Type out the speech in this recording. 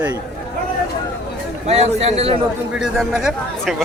ভাই, আর চ্যানেলে নতুন ভিডিও দেন না?